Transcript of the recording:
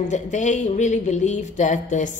They really believe that the